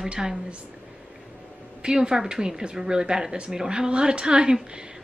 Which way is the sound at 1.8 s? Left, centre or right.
Centre.